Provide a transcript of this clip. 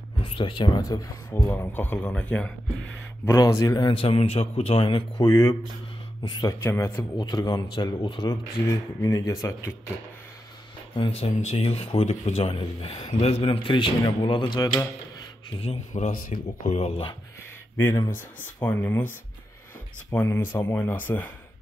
Mustahkam etib, pollar ham qoqilgan ekan. Biroz yil ancha muncha joyini qo'yib, mustahkam etib o'tirganchalik o'tirib, meniga turibdi. Ancha muncha yil qo'ydik bu joyni dedi. Biz bir ham трещина bo'ladi joyda. Shuning uchun biroz yil qo'yganlar. Bu yerimiz спальня miz. Спальня miz ham oynasi.